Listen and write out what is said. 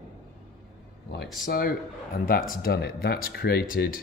Like so, and that's done it. That's created